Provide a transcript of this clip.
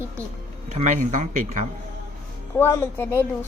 ปิด ทำไมถึงต้องปิดครับ เพราะว่ามันจะได้ดู